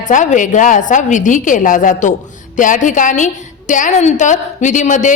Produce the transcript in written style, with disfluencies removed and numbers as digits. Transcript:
वेगळा असा विधी केला जातो त्या ठिकाणी. त्यानंतर विधीमध्ये.